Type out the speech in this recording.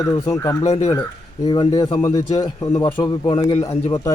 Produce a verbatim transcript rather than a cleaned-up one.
ദിവസവും കംപ്ലൈൻറ്റുകൾ ഈ വണ്ടിയെ സംബന്ധിച്ച് ഒന്ന് വർക്ക്ഷോപ്പിൽ പോകണമെങ്കിൽ അഞ്ച് പത്തായിരം.